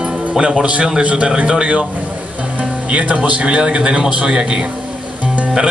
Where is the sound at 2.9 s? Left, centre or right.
Right.